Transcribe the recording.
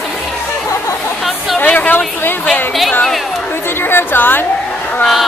Amazing. I'm so Yeah, your hair looks amazing. Thank you. Who did your hair, John?